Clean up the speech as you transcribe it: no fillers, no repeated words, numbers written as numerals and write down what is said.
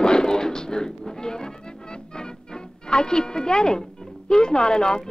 My own. I keep forgetting. He's not an author.